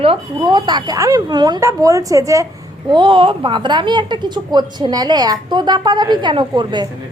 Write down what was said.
পুরো তাকে আমি মনটা বলছে যে ও বাঁদরামি একটা কিছু করছে, নাহলে এত দাপাদাপি কেন করবে?